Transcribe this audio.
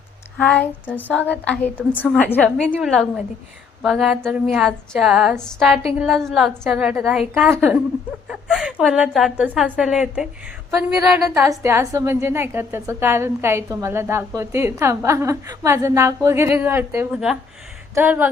हाय, तर स्वागत आहे तुमचं माझ्या मिनी व्लॉगमध्ये. बघा, तर मी आजच्या स्टार्टिंगलाच व्लॉगच्या रडत आहे, कारण मला जातच हसायला येते, पण मी रडत असते असं म्हणजे नाही का, त्याचं कारण काय तुम्हाला दाखवते, थांबा. माझं नाक वगैरे गळते बघा. तर बघा.